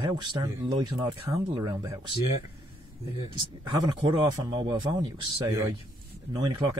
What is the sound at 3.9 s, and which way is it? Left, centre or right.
Speech, centre.